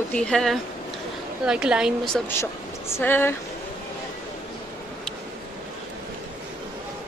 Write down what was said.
होती है, like line में सब शॉप्स है।